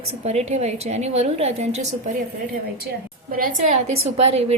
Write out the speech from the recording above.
सुपारी ठेवायची आणि वरुण राजांची सुपारी आपल्याला ठेवायची आहे. बऱ्याच वेळा ती सुपारी.